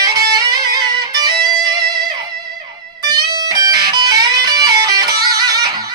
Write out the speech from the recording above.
(no speech)